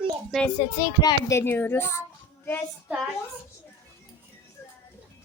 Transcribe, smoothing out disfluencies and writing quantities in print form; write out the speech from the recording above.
Neyse, tekrar deniyoruz. Restart.